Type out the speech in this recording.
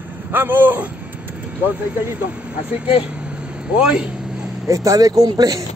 Vamos. Son 6 añitos. Así que hoy está de cumple.